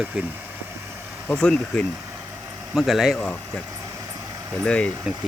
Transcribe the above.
ขึ้น พอฟืนก็ขึ้น มันก็ไหลออกจาก ก็เลยจั่งซี